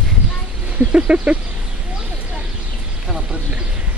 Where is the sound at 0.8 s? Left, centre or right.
Right.